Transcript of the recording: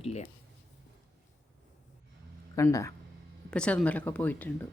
ഇല്ല. കണ്ട, ഇപ്പം ചതമ്പലൊക്കെ പോയിട്ടുണ്ട്.